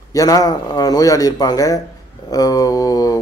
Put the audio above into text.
ஏன்னா நோயாளி இருப்பாங்க.